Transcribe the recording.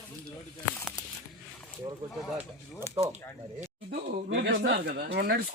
చివరికి వచ్చేదాకా మొత్తం.